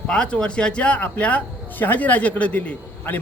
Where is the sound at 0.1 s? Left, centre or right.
Centre.